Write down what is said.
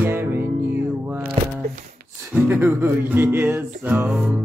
Year and you were 2 years old.